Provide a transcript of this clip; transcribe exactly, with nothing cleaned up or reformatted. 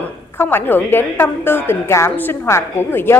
không ảnh hưởng đến tâm tư tình cảm, sinh hoạt của người dân.